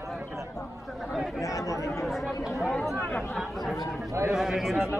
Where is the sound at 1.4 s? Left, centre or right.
Left.